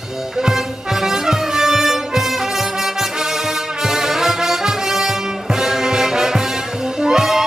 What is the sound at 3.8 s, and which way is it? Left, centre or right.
Music, centre.